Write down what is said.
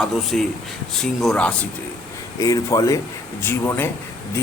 দ্বাদশে সিংহ রাশিতে। এর ফলে জীবনে।